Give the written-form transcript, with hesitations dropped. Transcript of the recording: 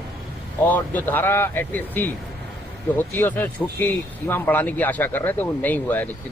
और जो धारा 80C जो होती है उसमें छूट की सीमा बढ़ाने की आशा कर रहे थे, वो नहीं हुआ है। निश्चित।